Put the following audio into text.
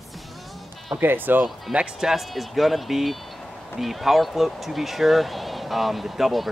Okay, so next test is gonna be the Powerfloat to be sure, the double